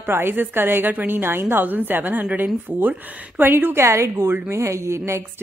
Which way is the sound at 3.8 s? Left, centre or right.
Right.